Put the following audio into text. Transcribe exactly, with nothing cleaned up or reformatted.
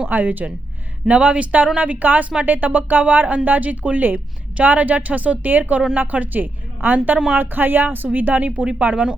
આયોજન. નવા વિસ્તારોના વિકાસ માટે તબક્કાવાર અંદાજિત કુલ્લે ચાર હજાર છસો તેર કરોડના ખર્ચે આંતરમાળખાકીય સુવિધાની પૂરી પાડવાનું.